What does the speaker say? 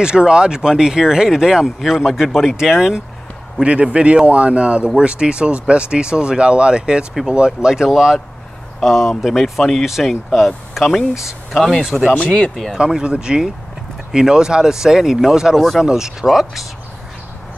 Garage, Bundy here. Hey, today I'm here with my good buddy Darren. We did a video on the worst diesels, best diesels. It got a lot of hits. People liked it a lot. They made fun of you saying Cummins. Cummins with a G at the end. Cummins with a G. He knows how to say it and he knows how to work on those trucks.